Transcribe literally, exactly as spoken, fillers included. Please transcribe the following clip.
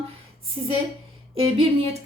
size bir niyet.